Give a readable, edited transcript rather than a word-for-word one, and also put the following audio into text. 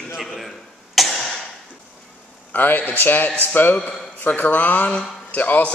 Keep it in. All right, the chat spoke for Karan to also.